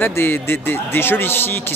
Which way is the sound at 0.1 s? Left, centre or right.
Left.